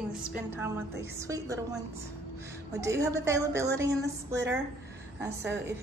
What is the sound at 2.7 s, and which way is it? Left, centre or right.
A woman's voice, centre.